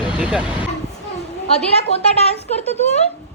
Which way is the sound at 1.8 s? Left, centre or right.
Left.